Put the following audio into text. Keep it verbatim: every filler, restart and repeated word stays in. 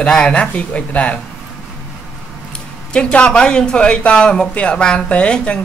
ដដែលណាពីរ x ដដែលចឹងចប់ហើយយើងធ្វើអីតទៅមុខទៀតអត់បានទេចឹង។